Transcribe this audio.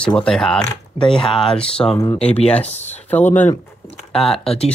See what they had. They had some ABS filament at a decent